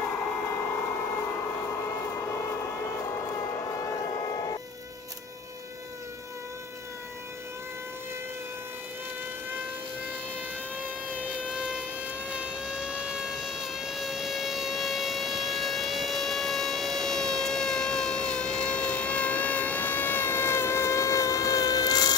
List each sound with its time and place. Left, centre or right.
0.5 s vehicle: left
3.5 s vehicle: left
11.3 s a sound: centre; by 22.1 s left